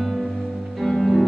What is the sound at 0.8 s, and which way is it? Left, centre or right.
Music, centre.